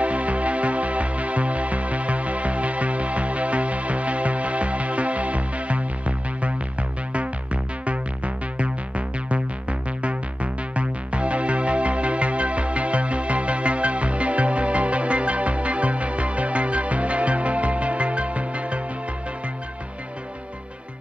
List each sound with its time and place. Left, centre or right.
0.0 s music: right